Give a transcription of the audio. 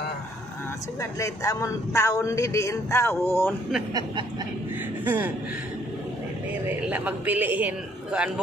Sugad la it amon taon didi in taon. Diri la magpili hin kuan.